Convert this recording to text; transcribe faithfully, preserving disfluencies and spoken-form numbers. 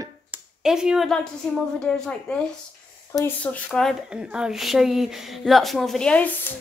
If you would like to see more videos like this, please subscribe and I'll show you lots more videos.